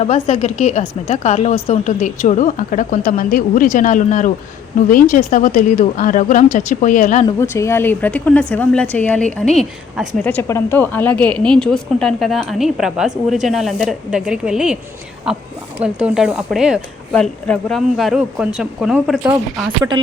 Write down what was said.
ప్రభాస్ దగ్గరికి అస్మిత కారులో వస్తూ ఉంటుంది. చూడు, అక్కడ కొంతమంది ఊరి జనాలు ఉన్నారు, నువ్వేం చేస్తావో తెలీదు, ఆ రఘురాం చచ్చిపోయేలా నువ్వు చేయాలి, బ్రతికున్న శవంలా చేయాలి అని అస్మిత చెప్పడంతో అలాగే నేను చూసుకుంటాను కదా అని ప్రభాస్ ఊరి జనాలందరి దగ్గరికి వెళ్తూ ఉంటాడు. అప్పుడే రఘురామ్ గారు కొంచెం కొనూపిరితో హాస్పిటల్.